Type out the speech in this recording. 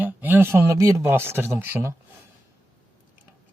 En sonunda bir bastırdım şunu.